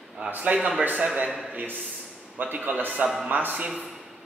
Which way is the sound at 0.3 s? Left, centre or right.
Right.